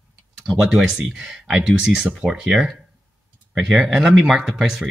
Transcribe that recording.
What do I see? I do see support here, right here. And let me mark the price for